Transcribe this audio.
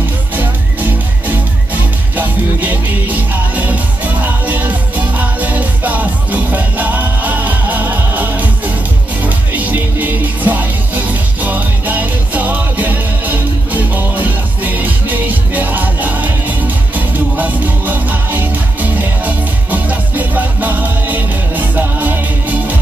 Dafür geb ich alles, alles, alles, was du verlangst. Ich nehm dir die Zweifel, zerstreu deine Sorgen und lass dich nicht mehr allein. Du hast nur ein Herz und das wird bald meines sein.